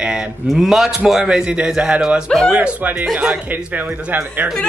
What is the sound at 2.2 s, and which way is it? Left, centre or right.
Speech, centre.